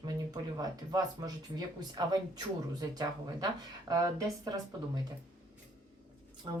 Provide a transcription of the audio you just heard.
Маніпулювати, вас можуть в якусь авантюру затягувати. Да? 10 разів подумайте.